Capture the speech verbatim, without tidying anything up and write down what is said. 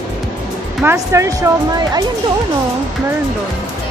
Master Siomai. Ayun doon, oh. Meron doon.